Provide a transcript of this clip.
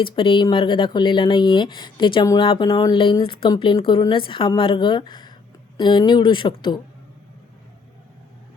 पर्यायी मार्ग दाखवलेला नाही आहे. त्याच्यामुळं आपण ऑनलाईनच कंप्लेन करूनच हा मार्ग निवडू शकतो.